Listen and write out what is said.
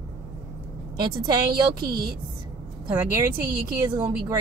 Entertain your kids, because I guarantee your kids are going to be great.